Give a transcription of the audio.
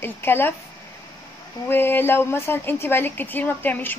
الكلف. ولو مثلا انت بقالك كتير ما بتعمليش.